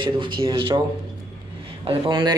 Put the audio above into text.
Osiedlówki jeżdżą. Ale Pounder.